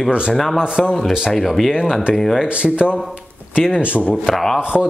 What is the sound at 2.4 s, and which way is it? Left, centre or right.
Speech, right.